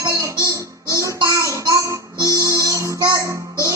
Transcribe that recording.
Ability, in title, he is truth.